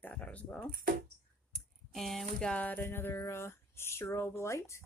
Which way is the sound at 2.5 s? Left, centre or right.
Left.